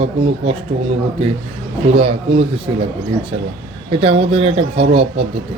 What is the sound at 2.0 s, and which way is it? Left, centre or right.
Speech, right.